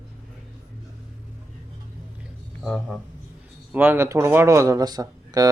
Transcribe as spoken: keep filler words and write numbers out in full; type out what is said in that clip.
हां हां, वांगा थोडं वाढवा अजून रस्सा का.